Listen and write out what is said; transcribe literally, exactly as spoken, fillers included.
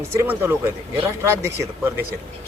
श्रीमंत लोक आहेत, हे राष्ट्राध्यक्ष आहेत परदेशात.